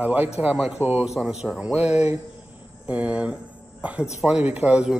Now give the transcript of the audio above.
I like to have my clothes done a certain way, and it's funny because